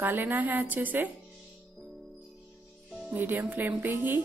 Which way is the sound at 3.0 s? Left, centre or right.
Right.